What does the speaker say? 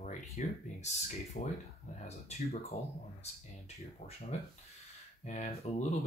Right here being scaphoid, and it has a tubercle on this anterior portion of it, and a little